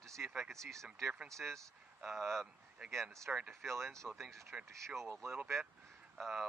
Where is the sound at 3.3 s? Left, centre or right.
Centre.